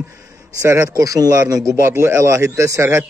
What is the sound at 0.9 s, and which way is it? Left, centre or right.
Speech, right.